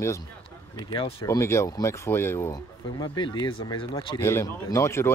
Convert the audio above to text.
Mesmo? Miguel, senhor. Ô Miguel, como é que foi aí o... Foi uma beleza, mas eu não atirei ainda. Não atirou.